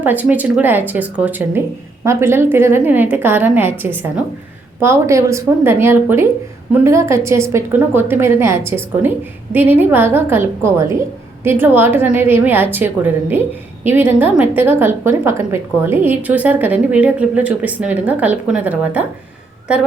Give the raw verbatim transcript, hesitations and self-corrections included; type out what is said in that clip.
పచ్చిమిర్చిని కూడా యాడ్ చేసుకోవచ్చండి. మా పిల్లలు తినరని నేనైతే కారాన్ని యాడ్ చేశాను. పావు టేబుల్ స్పూన్ ధనియాల పొడి, ముందుగా కట్ చేసి పెట్టుకున్న కొత్తిమీరని యాడ్ చేసుకొని దీనిని బాగా కలుపుకోవాలి. దీంట్లో వాటర్ అనేది ఏమీ యాడ్ చేయకూడదండి. ఈ విధంగా మెత్తగా కలుపుకొని పక్కన పెట్టుకోవాలి. ఈ చూసారు కదండి, వీడియో క్లిప్లో చూపిస్తున్న విధంగా కలుపుకున్న తర్వాత తర్వాత.